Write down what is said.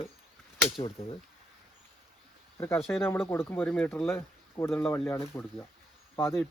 വെച്ച് കൊടുത്തത്. ഒരു കർഷകന് നമ്മൾ കൊടുക്കുമ്പോൾ 1 മീറ്ററിൽ കൂടുതലുള്ള വള്ളിയാണ് കൊടുക്കുക. അപ്പോൾ അത്.